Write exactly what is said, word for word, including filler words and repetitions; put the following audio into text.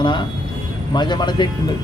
माझ्या मनात एक.